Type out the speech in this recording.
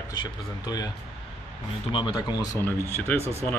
To się prezentuje. Tu mamy taką osłonę, widzicie, to jest osłona.